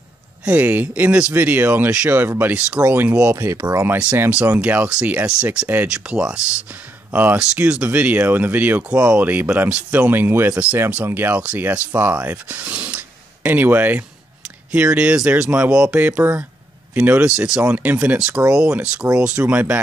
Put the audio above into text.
Hey, in this video I'm going to show everybody scrolling wallpaper on my Samsung Galaxy S6 Edge Plus. Excuse the video and the video quality, but I'm filming with a Samsung Galaxy S5. Anyway, here it is. There's my wallpaper. If you notice, it's on infinite scroll and it scrolls through my back.